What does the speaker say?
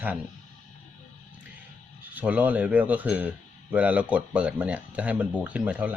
Solo Level ก็คือเวลาเรากดเปิดมาเนี่ย จะให้มันบูตขึ้นมาเท่าไหร่